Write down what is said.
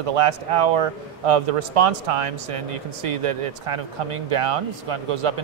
The last hour of the response times, and you can see that it's kind of coming down. It goes up.